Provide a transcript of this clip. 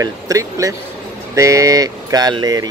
El triple de galería.